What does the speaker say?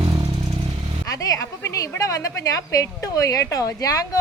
അതെ, അപ്പൊ പിന്നെ ഇവിടെ വന്നപ്പോ ഞാൻ പെട്ടുപോയി കേട്ടോ. ജാങ്കോ.